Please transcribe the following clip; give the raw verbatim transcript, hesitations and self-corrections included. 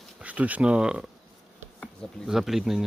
Штучно запліднення.